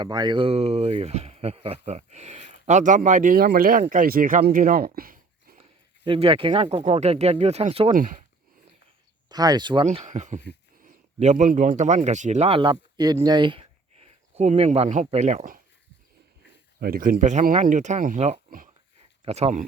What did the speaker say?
บายเอ้ย เอาสบายดียามมื้อแลงใกล้สิค่ำพี่น้อง เฮ็ดเวียกเฮ็ดงานกอกๆแกกๆอยู่ทางโซนท้ายสวน เดี๋ยวเบิ่งดวงตะวันก็สิลาลับเอ็นใหญ่คู่เมียงบ้านเฮาไปแล้ว เดี๋ยวขึ้นไปทำงานอยู่ทางเลาะกระท่อม